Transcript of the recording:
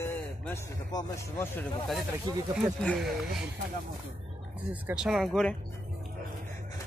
Да се скача нагоре.